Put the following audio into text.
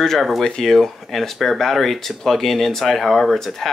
Screwdriver with you and a spare battery to plug in inside however it's attached.